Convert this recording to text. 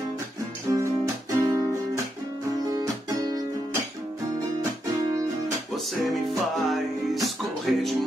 Você me faz correr demais.